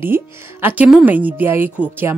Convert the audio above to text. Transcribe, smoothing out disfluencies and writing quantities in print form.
Akĩmũmenyithia gĩkuũ kĩa.